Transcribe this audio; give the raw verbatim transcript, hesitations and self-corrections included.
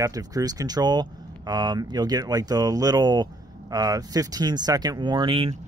Adaptive cruise control. Um, you'll get like the little uh, fifteen second warning.